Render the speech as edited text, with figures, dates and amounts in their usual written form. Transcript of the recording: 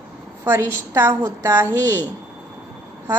फरिश्ता होता है।